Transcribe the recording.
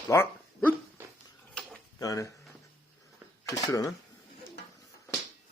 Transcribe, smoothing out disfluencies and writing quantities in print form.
Lan! Yani şu şuranın.